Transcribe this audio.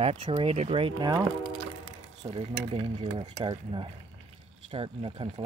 Saturated right now, so there's no danger of starting a conflagration.